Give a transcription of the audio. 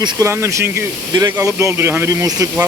Kuşkulandım çünkü direkt alıp dolduruyor. Hani bir musluk falan.